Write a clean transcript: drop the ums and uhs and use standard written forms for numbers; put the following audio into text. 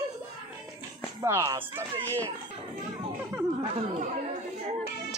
Basta.